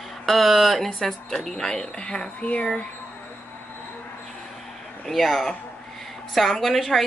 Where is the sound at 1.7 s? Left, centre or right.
Left.